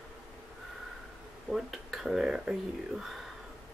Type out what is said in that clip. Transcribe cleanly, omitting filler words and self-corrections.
What color are you?